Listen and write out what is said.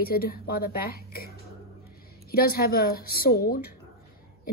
By the back. He does have a sword.